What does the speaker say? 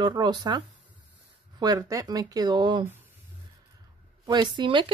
Rosa fuerte, me quedó, pues sí me quedó.